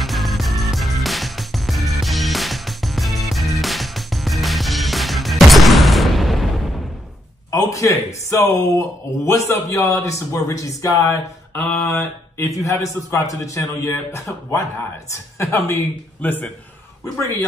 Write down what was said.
Okay, so what's up, y'all? This is your boy Richie Sky. If you haven't subscribed to the channel yet, why not? I mean, listen, we're bringing y'all